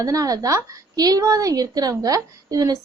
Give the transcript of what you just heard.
அதனால தான் கீல்வாதம் இருக்கிறவங்க இதனை